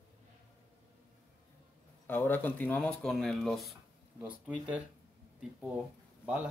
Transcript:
Ahora continuamos con los tweeter tipo bala.